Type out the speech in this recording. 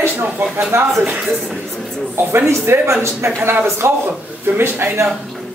Bezeichnung von Cannabis ist, auch wenn ich selber nicht mehr Cannabis rauche, für mich eine